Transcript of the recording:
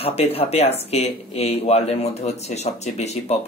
ধাপে ধাপে আজকে এই ওয়ার্ল্ডের মধ্যে হচ্ছে সবচেয়ে বেশি।